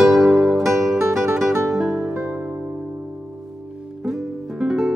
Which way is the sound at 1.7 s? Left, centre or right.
Centre.